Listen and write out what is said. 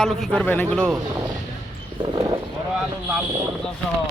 আলু কি করবেন এগুলো? বড় আলু লালপুর যশোর।